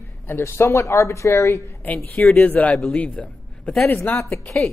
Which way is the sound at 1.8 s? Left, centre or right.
Left.